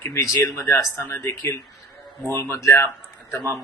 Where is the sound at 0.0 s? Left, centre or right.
Left.